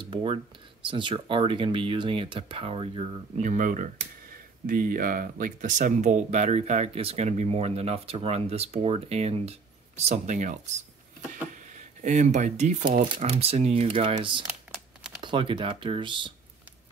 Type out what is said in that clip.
Board, since you're already going to be using it to power your motor. The 7-volt battery pack is going to be more than enough to run this board and something else. And by default, I'm sending you guys plug adapters.